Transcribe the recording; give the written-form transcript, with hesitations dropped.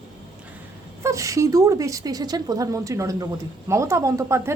তার সিঁদুর বেচতে এসেছেন প্রধানমন্ত্রী নরেন্দ্র মোদী। মমতা বন্দ্যোপাধ্যায়ের।